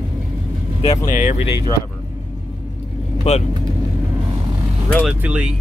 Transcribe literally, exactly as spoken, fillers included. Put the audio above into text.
Definitely an everyday driver, but relatively